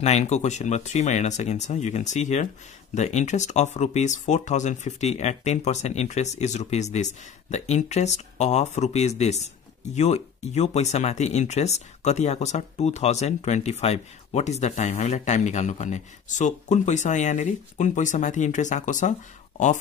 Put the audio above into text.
9 को question number 3 मा हेर्न सकिन्छ। You can see here, the interest of rupees 4050 at 10% interest is rupees this. The interest of rupees this, yo पैसामाथि interest कति आएको छ? 2025। What is the time? हामीलाई time निकाल्नु पर्ने। सो कुन पैसा, यहाँनिर कुन पैसामाथि इन्ट्रेस्ट आएको छ? अफ।